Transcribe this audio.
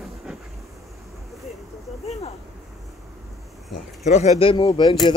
Dym to zadyma. Tak, trochę dymu będzie.